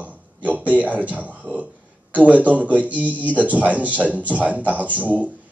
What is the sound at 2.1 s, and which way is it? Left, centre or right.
Speech, right.